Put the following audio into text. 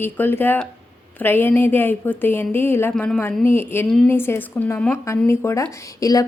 ఈక్వల్గా ఫ్రై అనేది అయిపోతాయండి. ఇలా మనం అన్నీ ఎన్ని చేసుకున్నామో అన్నీ కూడా ఇలా.